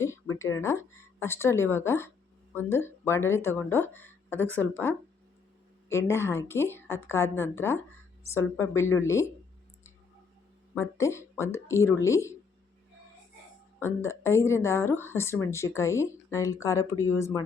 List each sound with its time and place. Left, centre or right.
0.3 s a woman's voice: centre
10.8 s a woman's voice: centre
13.7 s a woman's voice: centre